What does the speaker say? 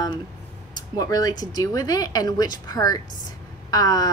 what really to do with it and which parts.